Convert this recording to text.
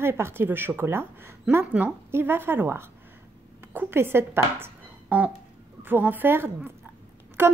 Réparti le chocolat. Maintenant, il va falloir couper cette pâte pour en faire comme